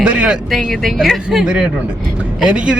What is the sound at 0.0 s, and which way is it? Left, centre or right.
Vehicle, centre.